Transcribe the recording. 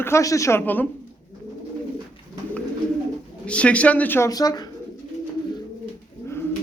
Kaçla çarpalım? 80 ile çarpsak.